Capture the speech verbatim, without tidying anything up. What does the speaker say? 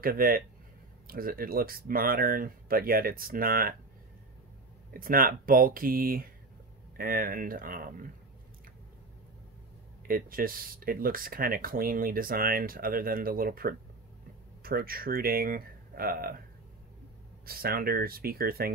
Of it. It looks modern, but yet it's not it's not bulky, and um, it just it looks kind of cleanly designed, other than the little pro protruding uh, sounder speaker thing.